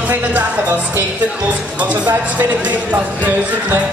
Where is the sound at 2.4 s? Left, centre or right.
Right.